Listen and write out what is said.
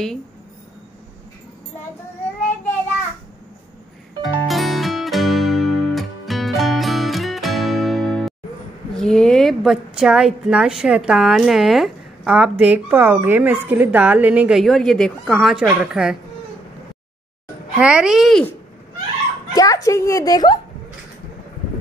मैं तुझे नहीं दे रहा। ये बच्चा इतना शैतान है, आप देख पाओगे। मैं इसके लिए दाल लेने गई हूँ और ये देखो कहाँ चढ़ रखा है। हैरी क्या चाहिए देखो।